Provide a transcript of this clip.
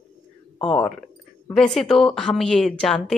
और वैसे तो हम ये जानते